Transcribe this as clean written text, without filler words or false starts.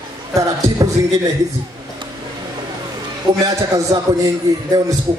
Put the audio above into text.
Taratibu zingine hizi, umeacha kazi zako nyingi, leo ni siku.